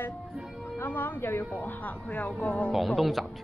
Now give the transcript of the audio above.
啱啱又要講下，佢有個廣東集團。